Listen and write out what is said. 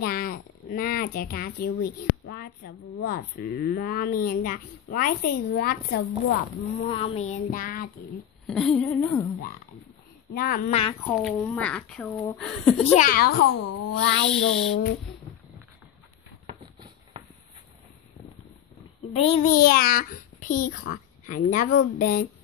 That magic as you read. Lots of love, Mommy and Daddy. Why say lots of love, Mommy and Daddy? I don't know. Not Michael, Michael, Yellow, Baby Peacock had never been.